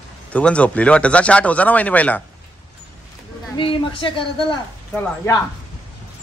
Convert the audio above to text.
तू पण झोपलेली वाटत. जा, चहा ठेवजा ना वहिनी पहिला. मी मक्ष करा, चला. चला या.